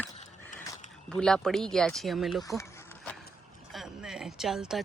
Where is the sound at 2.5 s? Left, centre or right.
Centre.